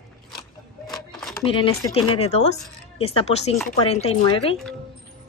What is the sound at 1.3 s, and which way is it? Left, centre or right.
Speech, centre.